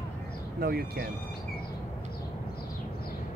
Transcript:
No, you can't.